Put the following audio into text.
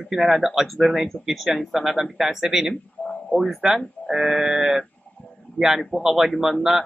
Herhalde acılarını en çok yaşayan insanlardan bir tanesi de benim. O yüzden yani bu havalimanına